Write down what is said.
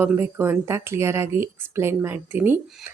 ಅಂತ ಕ್ಲಿಯರಾಗಿ ಎಕ್ಸ್ಪ್ಲೈನ್ ಮಾಡ್ತೀನಿ.